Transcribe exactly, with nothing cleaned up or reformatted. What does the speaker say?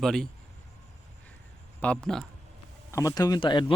বাড়ি পাবনা। আমার থেকেও কিন্তু অ্যাডভান্স।